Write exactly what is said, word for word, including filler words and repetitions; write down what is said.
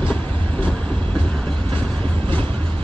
(no speech)